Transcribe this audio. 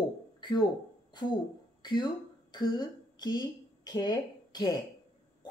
교, 구, 규, 그, 기, 개, 개.